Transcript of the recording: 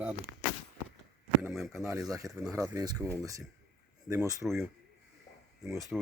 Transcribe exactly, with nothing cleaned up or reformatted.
Ви на моєму каналі Захід Виноград Рівненської області. Демонструю, демонструю.